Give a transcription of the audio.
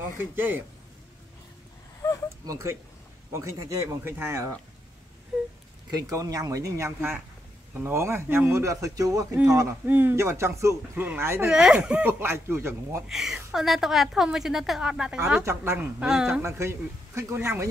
បងឃើញទេបងឃើញថាទេបងឃើញថាឃើញកូនញ៉ាំមិញញ៉ាំថាតំណងញ៉ាំមួយដូចអត់សូវជូរឃើញថតអញ្ចឹងបានចង់សួរខ្លួនឯងហ្នឹងខ្លួនឯងជូរចង្ងាត់ អូនណាទុកអាធំមួយចំណិតទៅអត់ដាក់ទាំងអស់ អត់ចង់ដឹងឃើញកូនញ៉ាំមិញ។